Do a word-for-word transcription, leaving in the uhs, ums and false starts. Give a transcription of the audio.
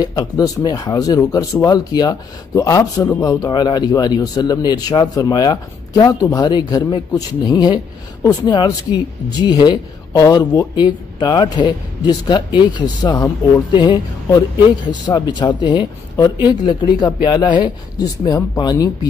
अक़दस में हाजिर होकर सवाल किया तो आप सल्लल्लाहु तआला अलैहि वसल्लम ने इरशाद फरमाया, क्या तुम्हारे घर में कुछ नहीं है? उसने अर्ज़ की, जी है, और वो एक टाट है जिसका एक हिस्सा हम ओढ़ते हैं और एक हिस्सा बिछाते हैं, और एक लकड़ी का प्याला है जिसमें हम पानी पीते।